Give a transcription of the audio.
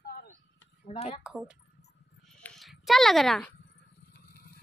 देखो अच्छा लग रहा।